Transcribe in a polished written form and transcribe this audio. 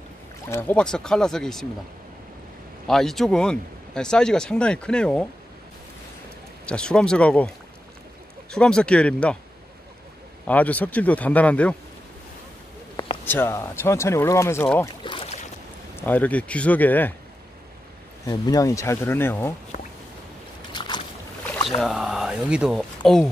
호박석 칼라석이 있습니다. 아, 이쪽은 사이즈가 상당히 크네요. 자, 수감석하고 수감석 계열입니다. 아주 석질도 단단한데요. 자, 천천히 올라가면서 이렇게 규석에 문양이 잘 드러네요. 자, 여기도 어우.